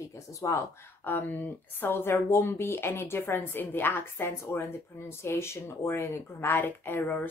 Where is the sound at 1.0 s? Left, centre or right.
Left.